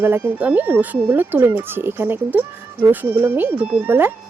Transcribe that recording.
বেলা কিন্তু আমি রসুনগুলো তুলে নিচ্ছি। এখানে কিন্তু রসুনগুলো আমি দুপুরবেলা।